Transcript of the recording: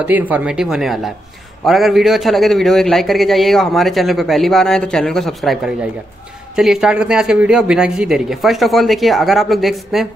ही informative होने वाला है। और अगर वीडियो अच्छा लगे तो वीडियो को एक लाइक करके जाइएगा, हमारे चैनल पर पहली बार आए तो चैनल को सब्सक्राइब करके जाइएगा। चलिए स्टार्ट करते हैं आज का वीडियो बिना किसी देरी के। First of all देखिए, अगर आप लोग देख सकते हैं।